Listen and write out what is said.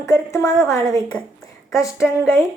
கருத்துமாக வாழ வைக்க, கஷ்டங்கள்.